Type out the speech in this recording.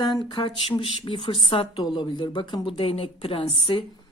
Kaçmış bir fırsat da olabilir. Bakın bu değnek prensi.